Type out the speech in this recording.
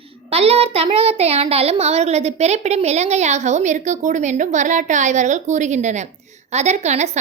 பல்லவர் தமிழகத்தை ஆண்டாலும் அவர்களது பிறப்பிடம் இலங்கையாகவும் இருக்கக்கூடும் என்றும் வரலாற்று ஆய்வாளர்கள் கூறுகின்றனர். அதற்கான.